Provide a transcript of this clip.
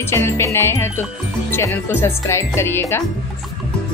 Channel पे नए हैं तो चैनल को सब्सक्राइब करिएगा।